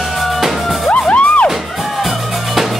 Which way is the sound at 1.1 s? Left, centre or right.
Left.